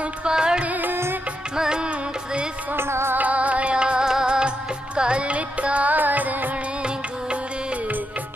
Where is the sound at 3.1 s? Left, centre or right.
Right.